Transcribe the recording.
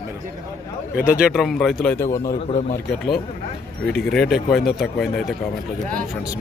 మీరు పెద్ద జట్రం రైతులు అయితే కొన్నారు ఇప్పుడే మార్కెట్లో. వీటికి రేట్ ఎక్కువైందో తక్కువైందో అయితే కామెంట్లో చెప్పండి ఫ్రెండ్స్.